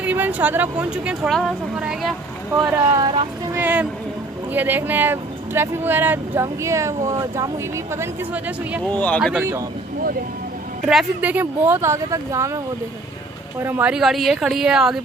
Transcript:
तकरीबन शाहदरा पहुंच चुके हैं, थोड़ा सा सफ़र रह गया। और रास्ते में ये देखने ट्रैफिक वगैरह जाम की है, वो जाम हुई भी पता नहीं किस वजह से हुई है। वो आगे तक जाम है, वो देखें ट्रैफिक देखें बहुत आगे तक जाम है, वो देखें। और हमारी गाड़ी ये खड़ी है आगे।